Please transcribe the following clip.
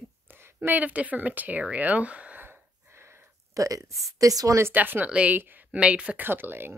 Made of different material, but this one is definitely made for cuddling.